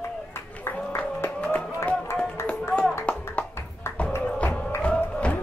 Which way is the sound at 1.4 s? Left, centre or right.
Left.